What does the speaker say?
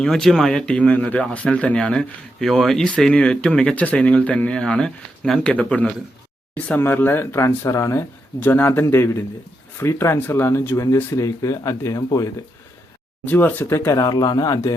അനുയോജ്യമായ ടീം എന്നത് ആഴ്സണൽ തന്നെയാണ്. ഈ സൈനിങ് ഏറ്റവും മികച്ച സൈനിങ്ങൾ തന്നെയാണ് ഞാൻ കരുതപ്പെടുന്നത്. ഈ സമ്മറിലെ ട്രാൻസ്ഫറാണ് ജൊനാഥൻ ഡേവിഡിന്റെ. ഫ്രീ ട്രാൻസ്ഫറിലാണ് ജുവന്റസിലേക്ക് അദ്ദേഹം പോയത്. 5 വർഷത്തെ കരാറിലാണ് അദ്ദേഹം.